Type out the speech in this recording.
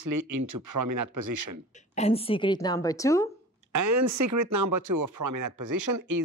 Into promenade position. And secret number two? And secret number two of promenade position is